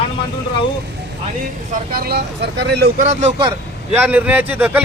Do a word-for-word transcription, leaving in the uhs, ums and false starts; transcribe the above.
ठाण मांडून राहू आणि सरकारला सरकारने लवकरात लवकर या निर्णयाची दखल.